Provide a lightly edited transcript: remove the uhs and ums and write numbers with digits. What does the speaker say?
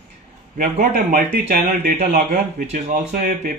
We have got a multi-channel data logger, which is also a paper.